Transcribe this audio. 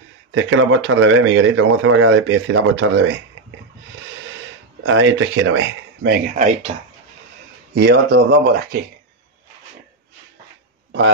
Si es que lo he puesto al revés, Miguelito, ¿cómo se va a quedar de pie si lo ha puesto al revés? Ahí te quiero ver. Venga, ahí está. Y otros dos por aquí.